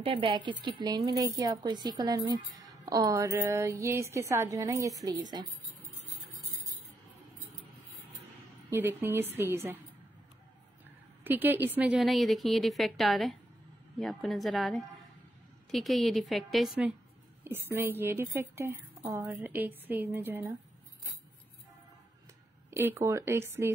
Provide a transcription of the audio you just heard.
है। बैक इसकी प्लेन मिलेगी आपको इसी कलर में, और ये इसके साथ जो है ना ये स्लीव्स हैं, ये देख लें ये स्लीव्स हैं, ठीक है। इसमें जो है ना ये देखें ये डिफेक्ट आ रहा है, ये आपको नज़र आ रहा है, ठीक है, ये डिफेक्ट है इसमें, इसमें ये डिफेक्ट है, और एक स्लीव में जो है ना एक और एक स्लीव।